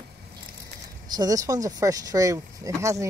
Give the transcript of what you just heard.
So this one's a fresh tray. It hasn't